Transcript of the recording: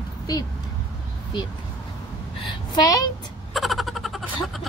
Feet. Feet. Faint.